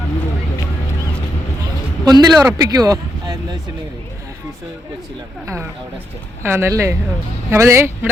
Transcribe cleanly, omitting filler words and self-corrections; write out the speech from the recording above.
ഒന്നിൽ ഉറപ്പിക്കുവോ? എന്താ വെച്ചിട്ടുണ്ടെങ്കിൽ ഓഫീസ് കൊച്ചിയിലാണ്, അവിടെ സ്റ്റേ. ആണല്ലേ? അപ്പോൾ ദേ ഇവിടെ.